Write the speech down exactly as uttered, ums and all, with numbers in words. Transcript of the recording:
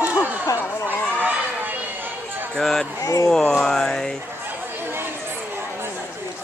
Wow, what a line. Good boy.